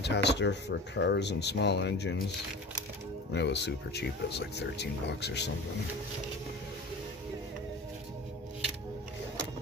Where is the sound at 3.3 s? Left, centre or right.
Left.